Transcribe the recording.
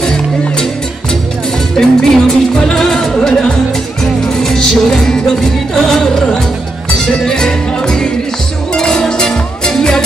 Te envío mis palabras, llorando mi guitarra, se deja oír su voz. Y